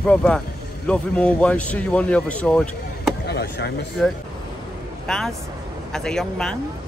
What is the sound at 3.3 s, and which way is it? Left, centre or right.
Chop, left.